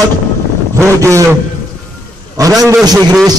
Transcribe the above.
Hogy a rendőrség.